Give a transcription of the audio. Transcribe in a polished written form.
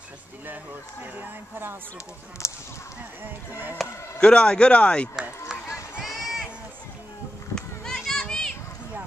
Castillejos. Vedi, ha imparato. Good eye, good eye. Beh.